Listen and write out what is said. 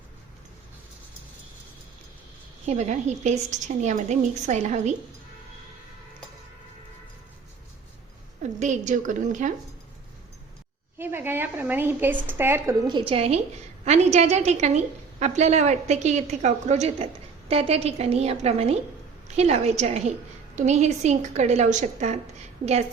हे बघा, ही पेस्ट छान यामध्ये मिक्स व्हायला हवी. अगदी एकजीव करून घ्या. हे बघा, याप्रमाणे ही पेस्ट तयार करून घ्यायची आहे आणि ज्या ज्या ठिकाणी आपल्याला वाटते की इथे कॉक्रोच येतात त्या त्या ठिकाणी याप्रमाणे हे लावायचे आहे. तुम्ही हे सिंककडे लावू शकतात, गॅस.